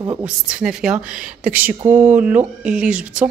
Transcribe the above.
وستفنا فيها داكشي كله اللي جبته.